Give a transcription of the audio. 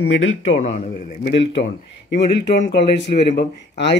Middle tone ആണ് വരുന്നത്. Middle tone, ഈ മിഡിൽ ടോൺ കളേഴ്സിൽ വരുമ്പം.